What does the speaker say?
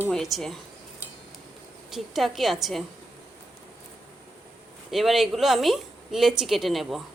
হয়েছে, ঠিকঠাকই আছে। এবার এগুলো আমি লেচি কেটে নেব।